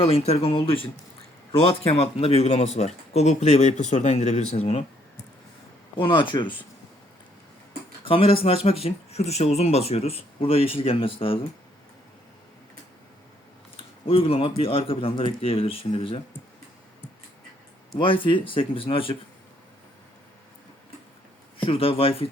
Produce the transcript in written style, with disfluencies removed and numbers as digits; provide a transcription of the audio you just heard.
Intercom olduğu için RoadCam adında bir uygulaması var. Google Play ve Apple Store'dan indirebilirsiniz bunu. Onu açıyoruz. Kamerasını açmak için şu tuşa uzun basıyoruz. Burada yeşil gelmesi lazım. Uygulama bir arka planda bekleyebilir şimdi bize. Wi-Fi sekmesini açıp şurada Wi-Fi.